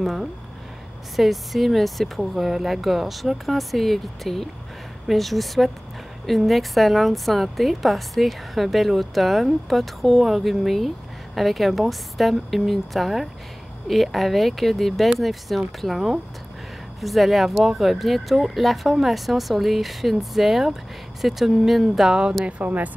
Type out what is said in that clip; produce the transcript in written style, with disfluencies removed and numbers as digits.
Celle-ci, mais c'est pour la gorge, là, quand c'est irrité. Mais je vous souhaite une excellente santé, passez un bel automne, pas trop enrhumé, avec un bon système immunitaire et avec des belles infusions de plantes. Vous allez avoir bientôt la formation sur les fines herbes. C'est une mine d'or d'informations.